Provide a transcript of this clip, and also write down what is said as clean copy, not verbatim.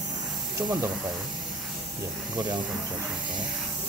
좀만 더 가까이. 예, 그거리 항상 유지하시면서.